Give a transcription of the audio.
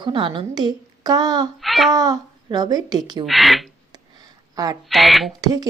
আনন্দে কা কা রবে ডেকে উঠল, আর তার মুখ থেকে।